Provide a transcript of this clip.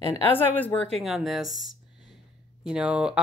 And as I was working on this, you know,